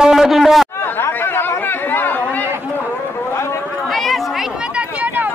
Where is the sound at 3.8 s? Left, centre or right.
Centre; by 5.3 s right.